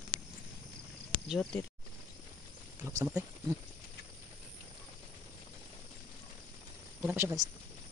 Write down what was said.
Joti. Kalap sa mata. Wala pa siya, guys.